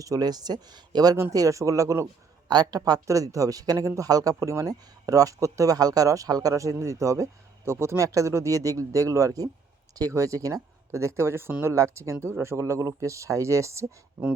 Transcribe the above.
চলে এসছে। এবার কিন্তু এই রসগোল্লাগুলো আরেকটা পাত্রে দিতে হবে, সেখানে কিন্তু হালকা পরিমাণে রস করতে হবে, হালকা রসে কিন্তু দিতে হবে। তো প্রথমে একটা দুটো দিয়ে দেখলো আর কি ঠিক হয়েছে কিনা। তো দেখতে পাচ্ছি সুন্দর লাগছে কিন্তু রসগোল্লাগুলো বেশ সাইজে এসছে এবং।